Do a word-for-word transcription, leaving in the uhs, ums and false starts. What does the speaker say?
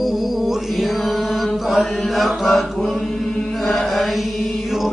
إن طلقكن أن.